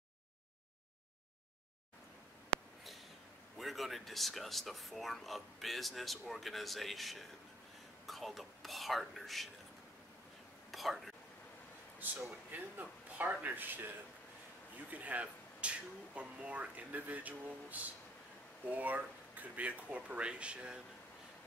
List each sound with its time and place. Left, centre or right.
3.5 s speech: centre
10.7 s speech: centre
12.4 s speech: right